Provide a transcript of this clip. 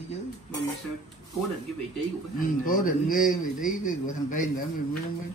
Mình sẽ cố định cái vị trí của cái thằng cố định cái vị trí của thằng trên để mình mới.